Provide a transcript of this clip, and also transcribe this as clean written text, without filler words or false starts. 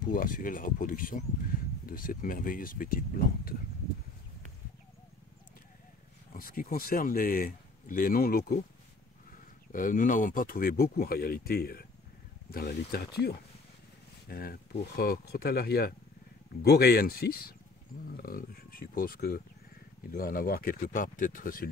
Pour assurer la reproduction de cette merveilleuse petite plante. En ce qui concerne les noms locaux, nous n'avons pas trouvé beaucoup en réalité dans la littérature. Pour Crotalaria goreensis, je suppose qu'il doit en avoir quelque part, peut-être sur